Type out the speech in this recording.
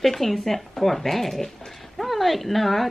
15 cents for a bag. I'm like, no,